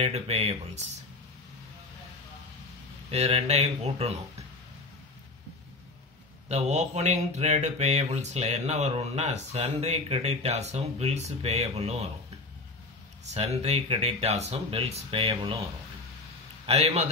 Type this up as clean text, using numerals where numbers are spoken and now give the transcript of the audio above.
Payables, இது ரெண்டையும் கூட்டணும். இந்த ஓப்பனிங் ட்ரேடு பேயபிள்ஸில் என்ன வரும்னா சன்ட்ரி கிரெடிட்டாஸும் பில்ஸ் பேயபிளும் வரும். சன்ட்ரி கிரெடிட்டாஸும் பில்ஸ் பேயபிளும் வரும். அதே மாதிரி.